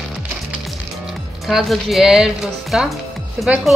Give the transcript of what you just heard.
Casa de ervas, tá? Você vai colocar.